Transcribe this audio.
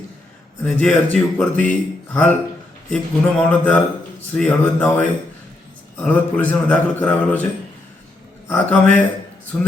અને જે અરજી ઉપરથી હાલ એક ગુનો મામલતદાર શ્રી હળવદનાઓએ હળવદ પોલીસ સ્ટેશનમાં દાખલ કરાવેલો છે. આ કામે સુંદર.